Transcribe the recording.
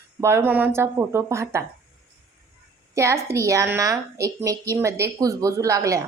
बाळूमामांचा photo पाहतात. त्या स्त्रिया एकमेकींमध्ये कुजबुजू लागल्या.